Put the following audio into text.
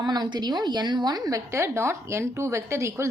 நமக்கு தெரியும், n1 vector dot n2 vector equal.